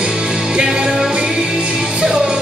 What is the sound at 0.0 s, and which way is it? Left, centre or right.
Music, right.